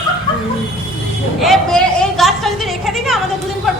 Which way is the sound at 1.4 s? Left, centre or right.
Centre.